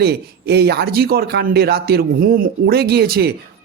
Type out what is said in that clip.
এই আরজিকর কাণ্ডে রাতের ঘুম উড়ে গিয়েছে।